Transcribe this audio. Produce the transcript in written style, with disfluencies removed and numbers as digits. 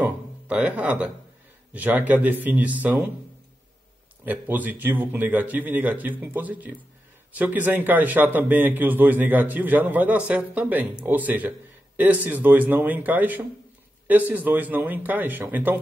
Ó, tá errada, já que a definição é positivo com negativo e negativo com positivo. Se eu quiser encaixar também aqui os dois negativos, já não vai dar certo também. Ou seja, esses dois não encaixam, esses dois não encaixam. Então,